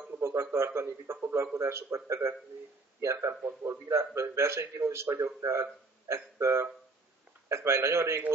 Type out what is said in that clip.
Klubokat tartani, vitafoglalkozásokat vezetni, ilyen szempontból versenybíró is vagyok, tehát ezt már nagyon régóta.